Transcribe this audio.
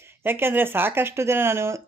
ಯಾಕೆಂದರೆ ಸಾಕಷ್ಟು ಜನ ನಾನು.